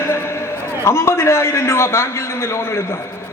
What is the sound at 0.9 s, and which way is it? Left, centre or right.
A man's voice, left.